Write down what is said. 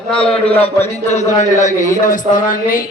14 అడుగుల 10 ఇంచుల దూరాన్ని లాగి 5వ స్థానాన్ని.